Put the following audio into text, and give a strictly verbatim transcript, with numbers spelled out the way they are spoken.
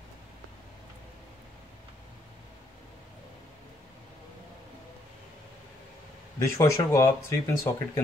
Dish washer को आप three pin socket के।